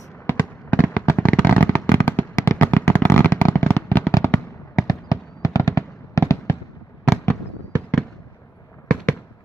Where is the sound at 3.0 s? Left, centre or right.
Left.